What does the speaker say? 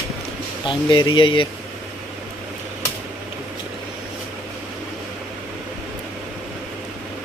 Time ले रही है ये।